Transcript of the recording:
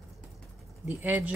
The edge.